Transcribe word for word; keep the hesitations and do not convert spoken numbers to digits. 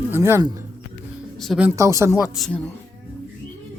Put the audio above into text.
Ano yan? seven thousand watts yan, oh.